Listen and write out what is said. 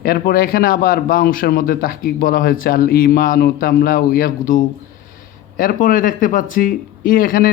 এরপরে এখানে আবার বা অংশের মধ্যে তাহকিক বলা হয়েছে আল ইমানু তামলাউ ইয়াগদু। এরপরে দেখতে পাচ্ছি এখানে।